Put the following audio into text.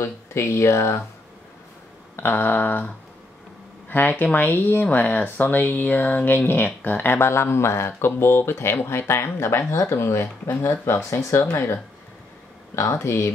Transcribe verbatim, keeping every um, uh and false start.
Thì uh, uh, hai cái máy mà Sony uh, nghe nhạc A ba lăm mà combo với thẻ một hai tám đã bán hết rồi mọi người, bán hết vào sáng sớm nay rồi. Đó thì.